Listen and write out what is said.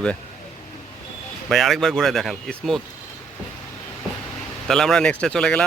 ভাই আরেকবার ঘুরে দেখান, স্মুথ। তাহলে আমরা নেক্সটে চলে গেলাম।